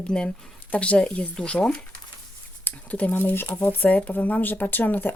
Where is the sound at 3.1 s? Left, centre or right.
Left.